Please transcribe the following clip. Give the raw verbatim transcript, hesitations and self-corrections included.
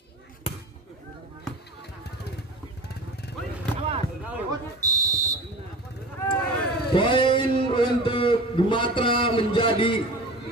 Poin untuk Gematra menjadi.